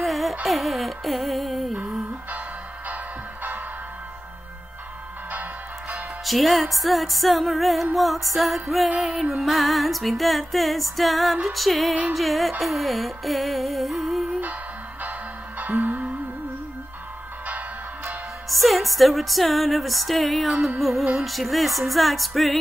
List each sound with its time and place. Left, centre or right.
0.0 s music: centre
5.3 s music: right
6.2 s music: centre
15.6 s music: right
17.5 s music: right
18.5 s music: centre